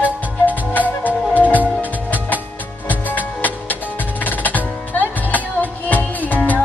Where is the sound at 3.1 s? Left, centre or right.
Left.